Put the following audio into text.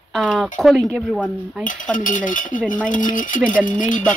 Calling everyone, my family, like even the neighbor.